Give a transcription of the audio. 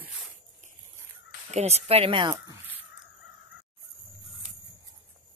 I'm going to spread them out.